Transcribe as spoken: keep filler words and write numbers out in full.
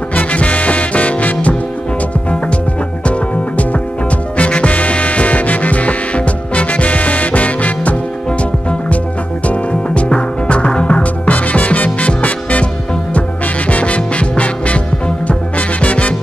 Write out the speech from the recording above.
(no speech)